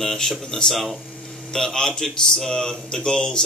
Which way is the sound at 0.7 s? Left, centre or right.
Centre.